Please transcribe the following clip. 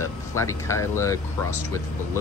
Platychila crossed with